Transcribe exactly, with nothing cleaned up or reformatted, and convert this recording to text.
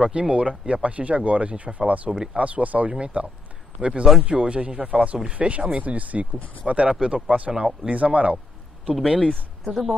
Joaquim Moura e a partir de agora a gente vai falar sobre a sua saúde mental. No episódio de hoje a gente vai falar sobre fechamento de ciclo com a terapeuta ocupacional Liz Amaral. Tudo bem, Liz? Tudo bom.